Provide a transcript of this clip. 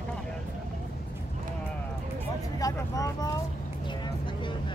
Once we got the Momo.